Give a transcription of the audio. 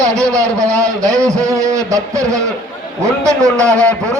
அதிகமாக இருப்பதால் தயவு செய்து பக்தர்கள் ஒன்றின் ஒன்றாக.